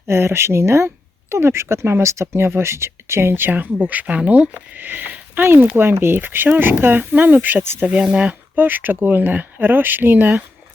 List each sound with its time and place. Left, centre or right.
0.1 s speech: right
8.0 s speech: centre
8.5 s speech: right